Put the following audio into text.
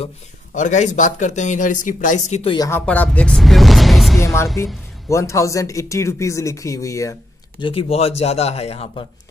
और गाइस बात करते हैं इधर इसकी प्राइस की, तो यहाँ पर आप देख सकते हो इसमें इसकी MRP 1080 rupees लिखी हुई है, जो कि बहुत ज़्यादा है यहाँ पर।